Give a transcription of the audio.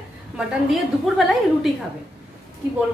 Mutton দিয়ে দুপুরবেলায় রুটি খাবে। কি বলবো।